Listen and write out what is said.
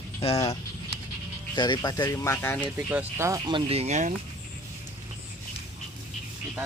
Nah, daripada makani tikus tok, mendingan kita.